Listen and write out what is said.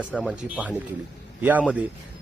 कामांची पाहणी केली. यामध्ये